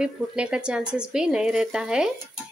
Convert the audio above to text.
फूटने का चांसेस भी नहीं रहता है।